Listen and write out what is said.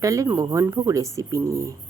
ডালের মোহনভোগ রেসিপি নিয়ে।